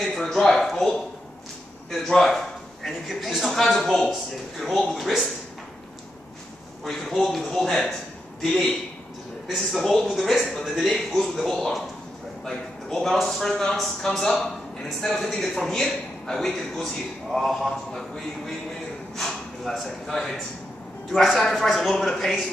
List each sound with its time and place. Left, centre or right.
0.0 s a man's voice: centre
6.8 s a man's voice: centre
9.5 s a man's voice: centre